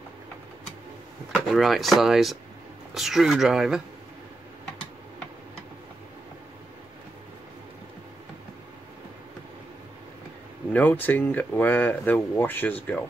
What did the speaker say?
Get the right size screwdriver. Noting where the washers go.